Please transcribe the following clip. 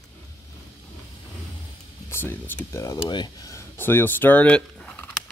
Let's see, let's get that out of the way. So you'll start it.